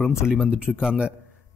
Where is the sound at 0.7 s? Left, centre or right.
Centre.